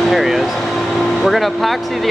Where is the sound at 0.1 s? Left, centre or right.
Centre.